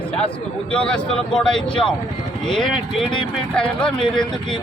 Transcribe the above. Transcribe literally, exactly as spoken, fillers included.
శాశ్వత ఉద్యోగస్తులకు కూడా ఇచ్చాం. ఏమి టీడీపీ టైంలో మీరు ఎందుకు ఈ